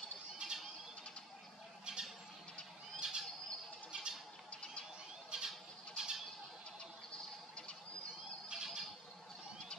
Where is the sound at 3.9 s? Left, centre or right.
Right.